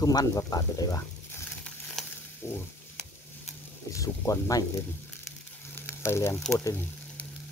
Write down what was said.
คือมันว่าปลาตัวใดวะ โอ้ สุกก่อนไหม้เลยนี่ ไฟแรงโพดเลยนี่